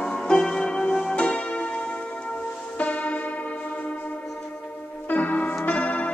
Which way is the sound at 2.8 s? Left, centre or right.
Left.